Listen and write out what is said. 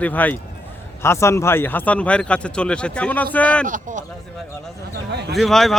ভাই হাসান ভাই, হাসান ভাইয়ের কাছে চলে এসেছে। কেমন আছেন? জি ভাই।